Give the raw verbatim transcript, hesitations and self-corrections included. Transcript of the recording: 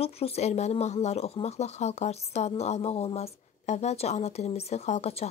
Durub rus, erməni mahnıları oxumaqla xalq artisti adını almaq olmaz. Əvvəlcə ana dilimizi xalqa çatdırmaq.